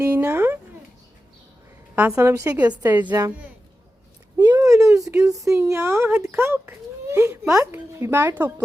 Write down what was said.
Lina. Ben sana bir şey göstereceğim. Niye öyle üzgünsün ya? Hadi kalk. Bak, biber topladım.